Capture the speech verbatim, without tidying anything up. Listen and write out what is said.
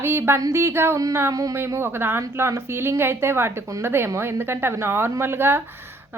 అవి బందీగా ఉన్నాము మేము ఒక దాంట్లో అన్న ఫీలింగ్ అయితే వాటికి ఉండదేమో. ఎందుకంటే అవి నార్మల్గా.